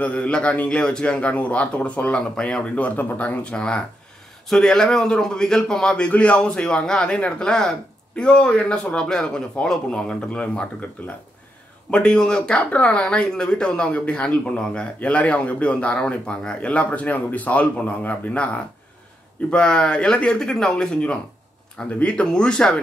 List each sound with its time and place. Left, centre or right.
0.0 s speech: centre
19.5 s speech: centre